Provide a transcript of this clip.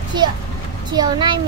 Chiều nay.